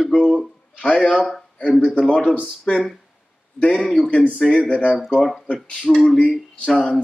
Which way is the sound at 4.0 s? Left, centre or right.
Left.